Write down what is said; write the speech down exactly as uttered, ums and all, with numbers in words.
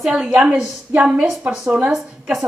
Cel hi ha més, hi ha més persones que.